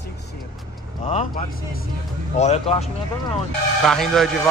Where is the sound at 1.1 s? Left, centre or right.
Left.